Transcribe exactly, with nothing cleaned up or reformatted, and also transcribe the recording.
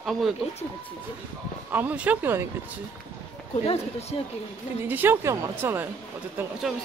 아무래도. 일찍 마치지? 아무래도 시험 기간이겠지. 고등학교도 시험 기간이야. 근데 이제 시험 기간 맞잖아요. 어쨌든 좀.